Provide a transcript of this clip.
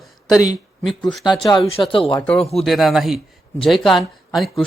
तरी मी कृष्णाच्या आयुष्याचं वाटोळं होऊ देणार नाही. जयकांत आणि कृष्ण.